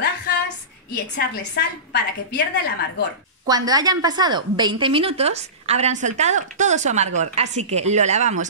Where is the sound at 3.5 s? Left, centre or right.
Centre.